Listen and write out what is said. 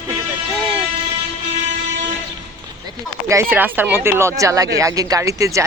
Guys, রাস্তার মধ্যে লজ্জা লাগে, আগে গাড়িতে যাই।